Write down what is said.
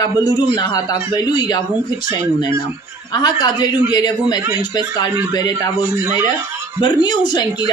Եռաբլուրում նահատակվելու իրավունքը չեն ունենա։ Ահա կադրերում երևում է, թե ինչպես կարմիր բերետավորները բռնի ուժ են։